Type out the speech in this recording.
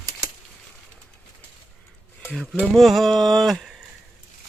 हे आपलं मोहाळ.